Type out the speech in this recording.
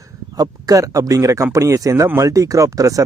அப்கர் அப்படிங்கிற கம்பெனியை சேர்ந்த multi graph thresher.